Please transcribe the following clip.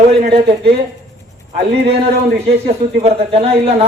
ಚಳವಳಿ ನಡೆಯತೈತಿ, ಅಲ್ಲಿ ಏನಾರ ಒಂದು ವಿಶೇಷ ಸುದ್ದಿ ಬರ್ತೈತೇನ ಇಲ್ಲ.